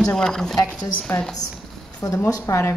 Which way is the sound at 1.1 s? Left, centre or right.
Left.